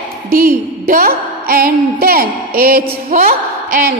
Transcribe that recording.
D D N den, H H N.